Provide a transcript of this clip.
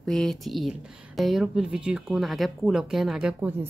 وتقيل. يا رب الفيديو يكون عجبكم، لو كان عجبكم.